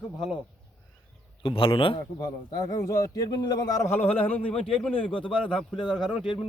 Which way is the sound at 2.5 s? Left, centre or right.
Left.